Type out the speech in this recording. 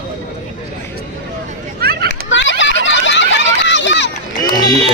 पानी।